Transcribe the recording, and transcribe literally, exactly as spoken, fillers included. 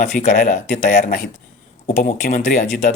माफी करायला ते तयार नाहीत. उपमुख्यमंत्री अजितदादा.